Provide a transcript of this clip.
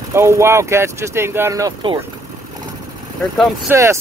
Old Wildcats just ain't got enough torque. Here comes Seth.